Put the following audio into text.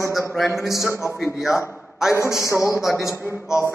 Were the Prime Minister of India, I would solve the dispute of.